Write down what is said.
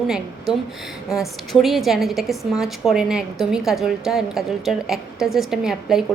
একদম ছড়িয়ে যায় না, যেটাকে স্মাচ করে না একদমই কাজলটা। অ্যান্ড কাজলটার একটা জাস্ট আমি অ্যাপ্লাই করে।